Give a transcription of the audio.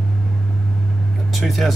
A